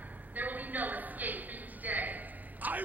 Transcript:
There will be no escape for you today. I